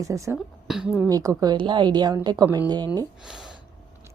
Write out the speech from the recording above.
Places మీకు ఒకవేళ idea ఉంటే కామెంట్ చేయండి.